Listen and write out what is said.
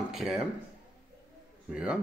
Crème. Ja.